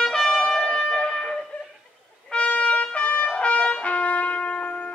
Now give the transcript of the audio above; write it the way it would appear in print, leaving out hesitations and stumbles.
(no speech)